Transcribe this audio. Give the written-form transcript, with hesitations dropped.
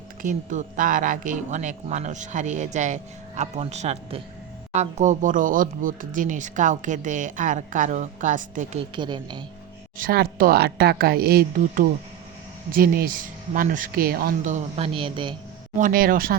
কিন্তু তার আগেই অনেক মানুষ হারিয়ে যায় আপন স্বার্থে। ভাগ্য বড় অদ্ভুত জিনিস, কাউকে দেয় আর কারো কাছ থেকে কেড়ে নেয়। স্বার্থ আর টাকা, এই দুটো জিনিস মানুষকে অন্ধ বানিয়ে দেয়। মনের অশান্তি।